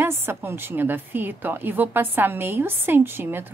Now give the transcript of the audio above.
Essa pontinha da fita, ó, e vou passar meio centímetro.